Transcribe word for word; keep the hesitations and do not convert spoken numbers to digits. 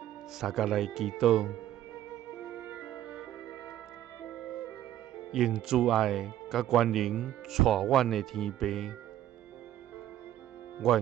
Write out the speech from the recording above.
相佮来祈祷，用慈爱佮权能带阮的天父，愿。